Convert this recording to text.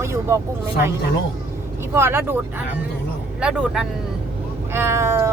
มาอยู่บ่อกุ้งใหม่ๆนะ 2 ตัวโล อีพอแล้วดูดอัน 3 ตัวโล แล้วดูดอัน